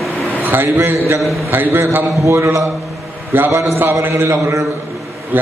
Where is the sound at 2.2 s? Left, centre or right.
Right.